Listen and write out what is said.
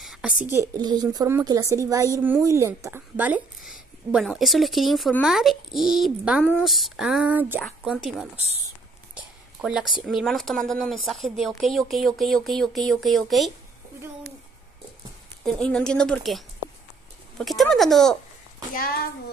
Así que les informo que la serie va a ir muy lenta, ¿vale? Bueno, eso les quería informar y vamos allá, continuemos con la acción. Mi hermano está mandando mensajes de ok, ok, ok, ok, ok, ok, ok. Y no entiendo por qué. ¿Por qué está mandando? Ya.